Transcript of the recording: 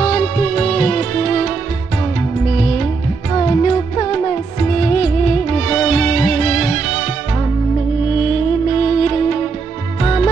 ശാന്തിയേകൂ അമ്മേ അനുപമ സ്നേഹമേ. അമ്മേ മേരി.